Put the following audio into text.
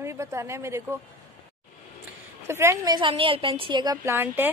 भी बताना है मेरे को। तो फ्रेंड्स मेरे सामने अल्पेंसिया का प्लांट है।